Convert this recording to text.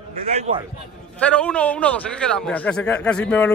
Me da igual. 0-1 o 1-2, ¿en qué quedamos? Mira, casi, casi me van.